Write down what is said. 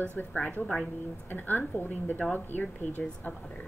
With gradual bindings and unfolding the dog-eared pages of others.